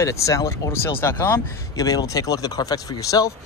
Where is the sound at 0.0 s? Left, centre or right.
Centre.